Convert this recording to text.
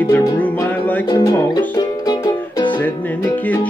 The room I like the most, sitting in the kitchen.